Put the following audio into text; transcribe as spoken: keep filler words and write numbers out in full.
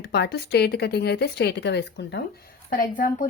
Part straight cutting అయితే స్ట్రేట్గా వేసుకుంటాం. For example.